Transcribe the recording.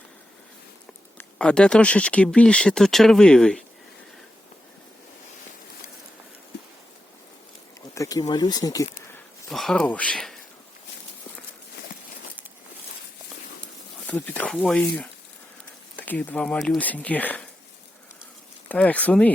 А де трошечки більше, то червивий. Отакі малюсенькі, то хороші. А тут під хвоєю таких два малюсеньких. Та як суни.